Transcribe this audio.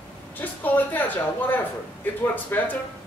Just call it agile, whatever. It works better.